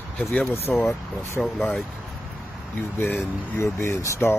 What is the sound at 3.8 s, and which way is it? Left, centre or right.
Speech, left.